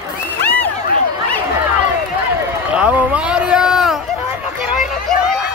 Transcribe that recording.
¡Vamos, María!